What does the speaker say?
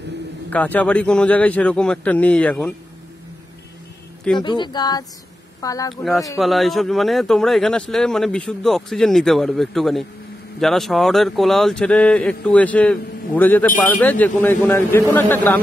কাঁচা বাড়ি কোনো জায়গায় সেরকম একটা নেই এখন, কিন্তু গাছপালা এইসব, মানে তোমরা এখানে আসলে মানে বিশুদ্ধ অক্সিজেন নিতে পারবে একটুখানি। যারা শহরের কোলাহল ছেড়ে একটু এসে ঘুরে যেতে পারবে, যে কোনো একটা গ্রামে।